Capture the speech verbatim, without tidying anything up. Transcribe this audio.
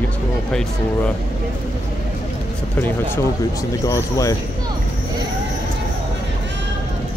Gets well paid for uh, for putting hotel groups in the guards' way.